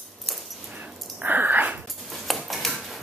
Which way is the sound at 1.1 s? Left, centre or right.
Right.